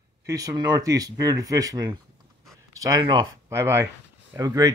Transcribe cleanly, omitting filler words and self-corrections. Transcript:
Peace from Northeast, Bearded Fisherman. Signing off. Bye-bye. Have a great